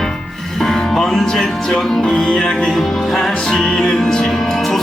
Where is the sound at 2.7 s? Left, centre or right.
Centre.